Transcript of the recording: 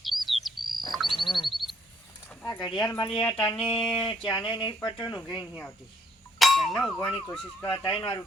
આ ઘડિયાળ મળી તને ચાને નહીં પડતો ને ઊંઘે નહીં આવતી. તને ઊંઘવાની કોશિશ કર, ત્રણ વાર.